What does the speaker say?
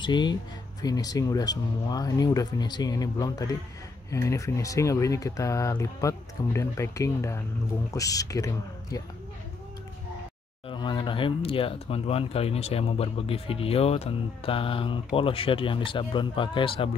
Finishing udah semua, ini udah finishing, ini belum tadi, yang ini finishing. Habis ini kita lipat, kemudian packing dan bungkus kirim ya. Bismillahirrahmanirrahim. Ya teman-teman, kali ini saya mau berbagi video tentang polo shirt yang disablon pakai sablon.